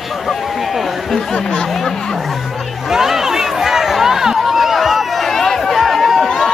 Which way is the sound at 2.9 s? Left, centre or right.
Centre.